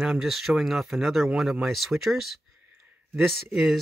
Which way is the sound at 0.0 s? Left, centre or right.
Centre.